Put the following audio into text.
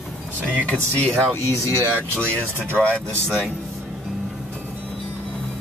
So you can see how easy it actually is to drive this thing.